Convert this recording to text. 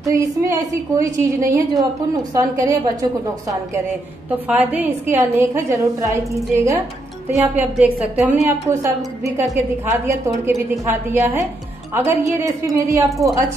तो इसमें ऐसी कोई चीज़ नहीं है जो आपको नुकसान करे या बच्चों को नुकसान करे। तो फायदे इसके अनेक है, जरूर ट्राई कीजिएगा। तो यहाँ पे आप देख सकते हो हमने आपको सर्व भी करके दिखा दिया, तोड़ के भी दिखा दिया है। अगर ये रेसिपी मेरी आपको अच्छी